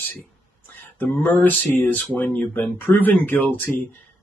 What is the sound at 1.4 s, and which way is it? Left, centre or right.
Speech, left.